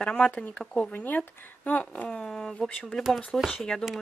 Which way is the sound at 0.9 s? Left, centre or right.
Left.